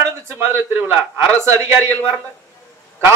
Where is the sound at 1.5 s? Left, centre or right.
Right.